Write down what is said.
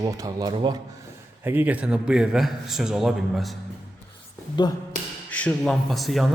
Otaqları var. Həqiqətən də bu evə söz ola bilməz. Burada işıq lampası yanır.